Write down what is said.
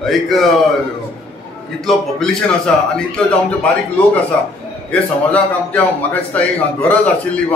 एक इतलो पॉप्युलेशन आसा आनी इतलो जो आमचो बारीक लोक आसा, हे समाजाक आमच्या म्हाका दिसता एक गरज आशिल्ली.